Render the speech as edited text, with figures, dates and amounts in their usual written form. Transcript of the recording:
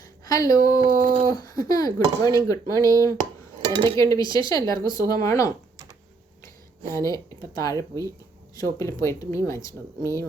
Hello, good morning, good morning. എന്തൊക്കെയുണ്ട് വിശേഷം? എല്ലാവർക്കും സുഖമാണോ? ഞാൻ ഇപ്പം താഴെ പോയി ഷോപ്പിൽ പോയിട്ട് മീൻ വാങ്ങിച്ചിട്ടുണ്ട്. മീൻ.